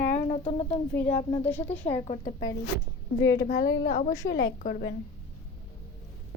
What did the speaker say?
আরও নতুন নতুন ভিডিও আপনাদের সাথে শেয়ার করতে পারি। ভিডিওটি ভালো লাগলে অবশ্যই লাইক করবেন।